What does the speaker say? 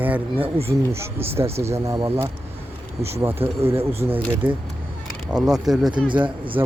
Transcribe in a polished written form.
Eğer ne uzunmuş isterse Cenab-ı Allah bu Şubat'ı öyle uzun eyledi. Allah devletimize.